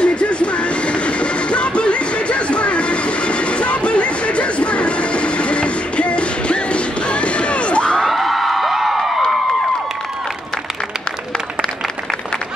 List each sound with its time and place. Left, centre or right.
0.0 s train: left
8.1 s music: centre